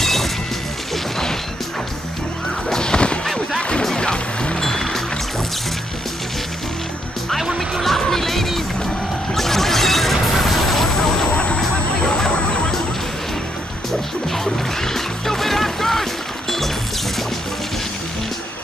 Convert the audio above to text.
I was acting, Peter. I will make you love me, ladies. Stupid actors!